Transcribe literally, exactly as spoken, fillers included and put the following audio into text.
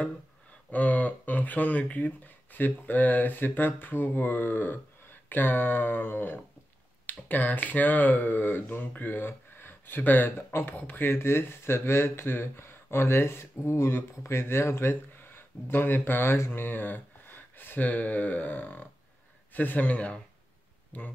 On, on s'en occupe, c'est euh, c'est pas pour euh, qu'un qu'un chien euh, donc euh, se balade en propriété, ça doit être euh, en laisse où le propriétaire doit être dans les parages, mais euh, c'est- ça, ça m'énerve. Donc,